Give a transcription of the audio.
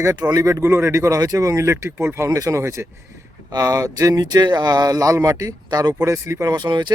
Trolley বেডগুলো ready করা হয়েছে এবং ইলেকট্রিক পোল ফাউন্ডেশনও হয়েছে। যে নিচে লাল মাটি, তার উপরে স্লিপার বসানো হয়েছে।